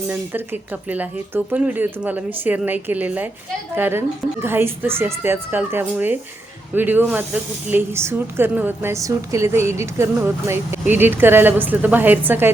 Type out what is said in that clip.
नंतर केक कापलेला आहे. तो पण व्हिडिओ तुम्हाला मी शेअर नाही केलेला आहे, कारण घाईच तशी असते आजकाल, त्यामुळे व्हिडिओ मात्र कुठलेही शूट करणं होत नाही. शूट केले तर एडिट करणं होत नाही. एडिट करायला बसलं तर बाहेरचा काय.